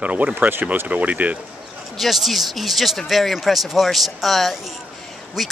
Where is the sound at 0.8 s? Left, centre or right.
Right.